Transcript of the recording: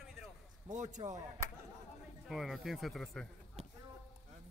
Mucho. Bueno, 15-13.